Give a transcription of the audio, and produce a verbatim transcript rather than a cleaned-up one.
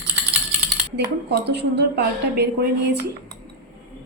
দেখুন কত সুন্দর পাল্পটা বের করে নিয়েছি।